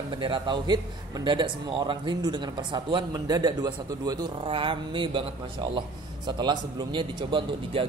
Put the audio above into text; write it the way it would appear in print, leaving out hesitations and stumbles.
Bendera tauhid, mendadak semua orang rindu dengan persatuan, mendadak 212 itu rame banget, Masya Allah. Setelah sebelumnya dicoba untuk digagalkan.